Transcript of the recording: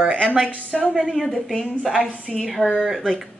And like so many of the things I see her like